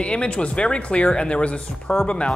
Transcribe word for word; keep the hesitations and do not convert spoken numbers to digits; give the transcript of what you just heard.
The image was very clear and there was a superb amount.